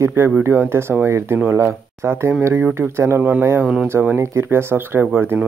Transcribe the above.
कृपया भिडियो अन्त्यसम्म हेरिदिनु होला। साथै मेरो युट्युब च्यानलमा नयाँ हुनुहुन्छ भने कृपया सब्स्क्राइब गरिदिनु।